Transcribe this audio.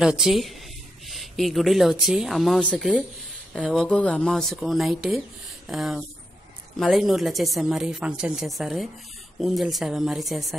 వచ్చి ఈ గుడిలో వచ్చి అమావాస్యకు ఒక్కొక్క అమావాస్యకు నైట్ మలైనూరులో చేసే మరి ఫంక్షన్ చేస్తారు, ఊంజల్ సేవ మరి చేస్తారు.